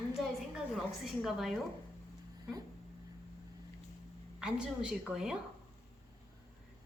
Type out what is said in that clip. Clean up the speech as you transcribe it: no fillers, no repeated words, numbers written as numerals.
남자의 생각은 없으신가 봐요? 응? 안 주무실 거예요?